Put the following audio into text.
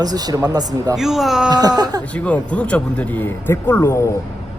현수 씨를 만났습니다. 유아. 지금 구독자분들이 댓글로.